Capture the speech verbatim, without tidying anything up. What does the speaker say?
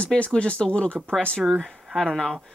It's basically just a little compressor. I don't know.